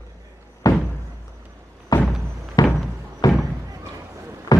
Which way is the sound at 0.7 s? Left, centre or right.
Left.